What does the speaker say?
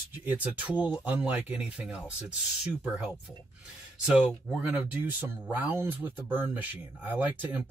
It's a tool unlike anything else. It's super helpful. So we're going to do some rounds with the burn machine. I like to